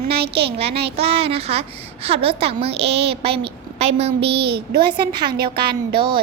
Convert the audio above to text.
นายเก่งและนายกล้านะคะ ขับรถจากเมือง A ไปเมือง B ด้วยเส้นทางเดียวกันโดย